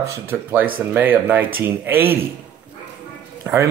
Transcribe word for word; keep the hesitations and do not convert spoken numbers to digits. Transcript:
Took place in May of nineteen eighty. I